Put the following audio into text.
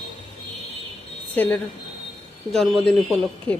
ছেলের জন্মদিন উপলক্ষে।